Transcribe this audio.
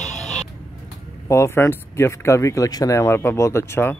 और friends gift का भी कलेक्शन है हमारे पास बहुत अच्छा।